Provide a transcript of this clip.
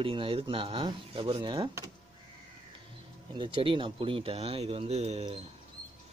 எதுக்குன்னா, இதை பாருங்க, இந்த செடியை நான் பிடுங்கிட்டேன். இது வந்து